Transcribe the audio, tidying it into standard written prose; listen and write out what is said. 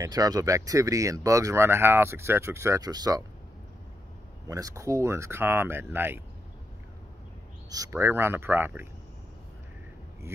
In terms of activity and bugs around the house, etc., etc. So when it's cool and it's calm at night, spray around the property.